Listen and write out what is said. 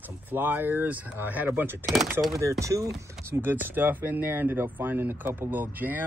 Some flyers. I had a bunch of tapes over there too. Some good stuff in there. Ended up finding a couple little jams.